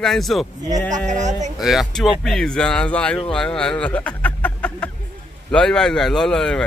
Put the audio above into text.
So. Yeah. Yeah. Two peas and I don't know. Love you guys, love you.